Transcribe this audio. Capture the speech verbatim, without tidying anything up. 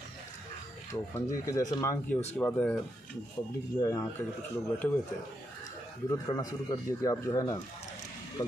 तो पंजी के जैसे मांग की, उसके बाद पब्लिक जो है यहाँ के जो कुछ लोग बैठे हुए थे, विरोध करना शुरू कर दिए कि आप जो है ना कल।